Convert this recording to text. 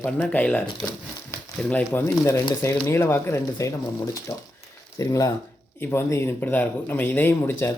பண்ண கையில் அறுத்துரும். சரிங்களா? இப்போ வந்து இந்த ரெண்டு சைடு நீள வாக்கு ரெண்டு சைடு நம்ம முடிச்சிட்டோம். சரிங்களா? இப்போ வந்து இது இப்படி தான் இருக்கும். நம்ம இதையும் முடிச்சாச்சு.